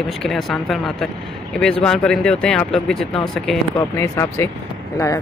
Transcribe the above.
मुश्किलें आसान फरमाता है। ये बेज़ुबान परिंदे होते हैं, आप लोग भी जितना हो सके इनको अपने हिसाब से खिलाया।